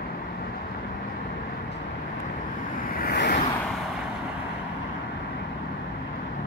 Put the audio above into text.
(no speech)